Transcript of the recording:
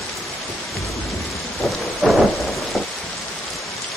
(no speech)